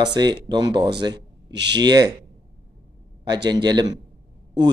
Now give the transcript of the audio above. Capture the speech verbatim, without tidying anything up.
Se dondɔɔzɩ juillet ajenjelim.